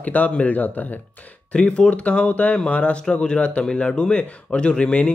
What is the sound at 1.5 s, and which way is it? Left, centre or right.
A man's voice, left.